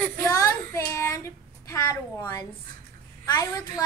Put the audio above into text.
Young Band Padawans. I would